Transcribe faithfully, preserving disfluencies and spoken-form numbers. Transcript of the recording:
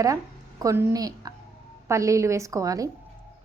కొన్ని పల్లీలు వేసుకోవాలి.